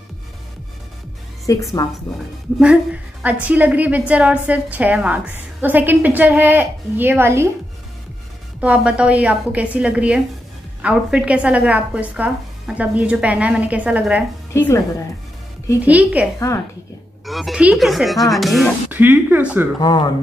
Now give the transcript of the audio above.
6 marks दूंगी। अच्छी लग रही है पिक्चर और सिर्फ 6 मार्क्स। तो सेकंड पिक्चर है ये वाली, तो आप बताओ ये आपको कैसी लग रही है, आउटफिट कैसा लग रहा है आपको इसका, मतलब ये जो पहना है मैंने कैसा लग रहा है? ठीक लग रहा है। ठीक है, ठीक है, हाँ ठीक है, ठीक है सिर्फ, हाँ नहीं है, ठीक है सिर्फ, हाँ।